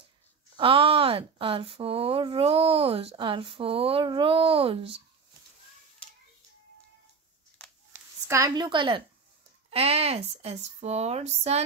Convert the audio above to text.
R, R for rose, R for rose. Sky blue color. S, S for sun.